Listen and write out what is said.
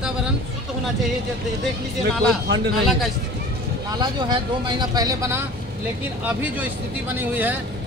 वातावरण शुद्ध होना चाहिए। देख लीजिए नाला का स्थिति, नाला जो है 2 महीना पहले बना, लेकिन अभी जो स्थिति बनी हुई है।